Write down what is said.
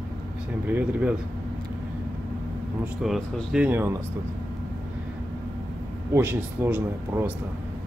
Всем привет, ребят. Ну что, расхождение у нас тут очень сложное просто.